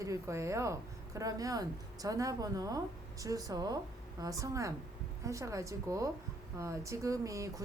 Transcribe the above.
드릴 거예요. 그러면 전화번호, 주소, 성함 하셔가지고 지금이